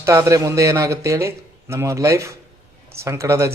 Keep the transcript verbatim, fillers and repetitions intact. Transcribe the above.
ಆದರೆ ಮುಂದೆ ಏನಾಗುತ್ತೆ ಹೇಳಿ? ನಮ್ಮ ಲೈಫ್ ಸಂಕಟದ.